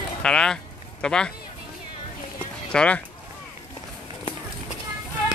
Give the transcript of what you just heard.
好啦，走吧，走了。